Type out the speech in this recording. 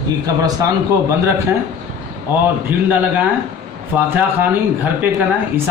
कि कब्रिस्तान को बंद रखें और भीड़ न लगाएं, फातिहा खानी घर पे कराएं।